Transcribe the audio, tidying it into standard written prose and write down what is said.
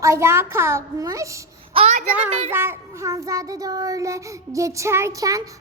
Ayağa kalkmış. Ve Hanzade de öyle geçerken.